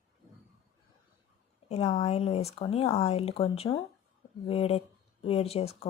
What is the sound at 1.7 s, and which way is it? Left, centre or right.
Speech, left.